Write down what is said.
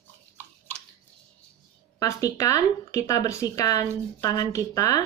Pastikan kita bersihkan tangan kita.